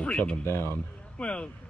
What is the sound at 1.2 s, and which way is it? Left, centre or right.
Speech, left.